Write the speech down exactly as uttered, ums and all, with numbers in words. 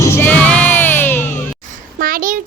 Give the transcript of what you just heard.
Madiv.